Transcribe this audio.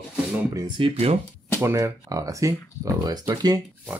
En un principio, poner ahora sí todo esto aquí.